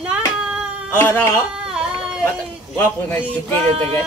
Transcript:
Oh, no. Gwapo na si Chupili tagay.